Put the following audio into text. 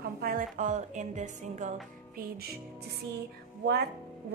Compile it all in this single page to see what